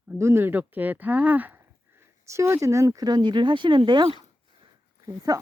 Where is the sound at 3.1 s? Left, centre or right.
Right.